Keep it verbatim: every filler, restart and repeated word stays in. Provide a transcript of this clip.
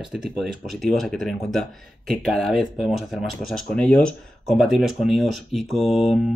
Este tipo de dispositivos hay que tener en cuenta que cada vez podemos hacer más cosas con ellos, compatibles con iOS y con